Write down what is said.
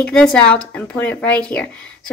Take this out and put it right here. So